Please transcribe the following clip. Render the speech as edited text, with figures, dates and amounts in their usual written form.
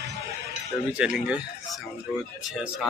तो अभी चलेंगे शाम को 6-7।